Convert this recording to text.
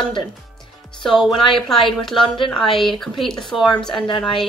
London. So when I applied with London, I completed the forms and then I